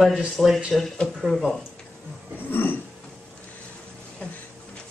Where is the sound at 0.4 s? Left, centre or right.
Centre.